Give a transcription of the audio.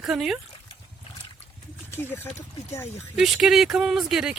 Yıkanıyor? İki yıkadık, bir daha yıkıyoruz. Üç kere yıkamamız gerek.